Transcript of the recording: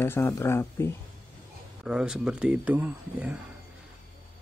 Sangat rapi, roll seperti itu ya.